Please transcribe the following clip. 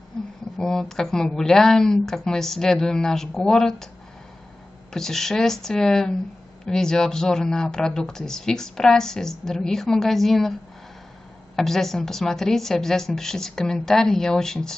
Вот, как мы гуляем, как мы исследуем наш город, путешествия, видеообзоры на продукты из Fix Price, из других магазинов. Обязательно посмотрите, обязательно пишите комментарии. Я очень